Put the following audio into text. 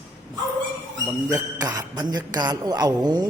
บรรยากาศ บรรยากาศ โอ้ เอา